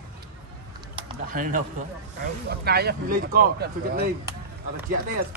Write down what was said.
ដាក់នៅ អត់ដៃ លេងតកជួយចិត្តលេងអត់ត្រជាក់ទេ។